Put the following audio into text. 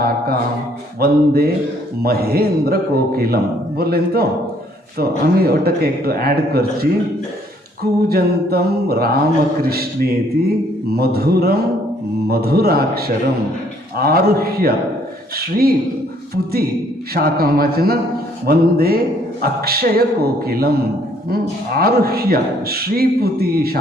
শাখাম বন্দে মহেন্দ্র কোকিলম বললেন তো। তো আমি ওটাকে একটু অ্যাড করছি। কূজন্তম রামকৃষ্ণেতি মধুরম মধুরাক্ষরম আরুহ্য শ্রী পুতি শাখাম আছে না, বন্দে অক্ষয় কোকিলম। আরুহ্য শ্রীপুতি।